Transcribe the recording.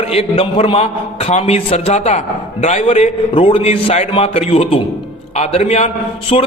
એક ડમ્ફરમાં ખામી સર્જાતા ડ્રાઈવરે રોડની સાઈડમાં કર્યું હતું. આ દરમિયાન સુરત